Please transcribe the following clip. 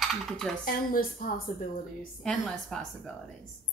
You could just... Endless possibilities. Endless possibilities.